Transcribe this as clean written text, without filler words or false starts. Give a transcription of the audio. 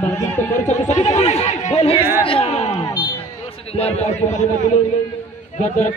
କରିଛନ୍ତି, ଗୋଲ ହେଇଥିଲା। ପ୍ଲେୟାର ପହଞ୍ଚି ପାରିନଥିଲେ, ଯାଦ୍ୱାରା।